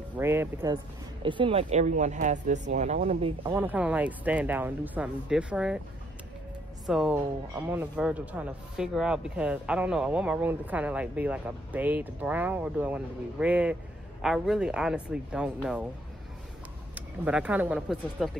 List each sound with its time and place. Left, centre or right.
0.2 s speech: centre
3.5 s speech: centre
6.9 s speech: centre
16.9 s speech: centre